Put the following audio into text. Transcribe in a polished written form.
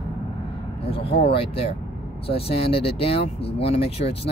There's a hole right there. So I sanded it down. You want to make sure it's